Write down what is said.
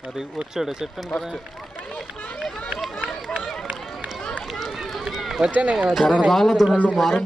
అది వచ్చాడు చెప్పాను కదా. వచ్చాను. కరతాళ ధ్వనులు.